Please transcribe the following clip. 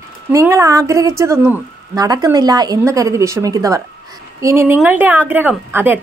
നിങ്ങൾ ആഗ്രഹിച്ചതൊന്നും നടക്കുന്നില്ല എന്ന് കരുതി വിഷമിക്കുന്നവർ, ഇനി നിങ്ങളുടെ ആഗ്രഹം അത്.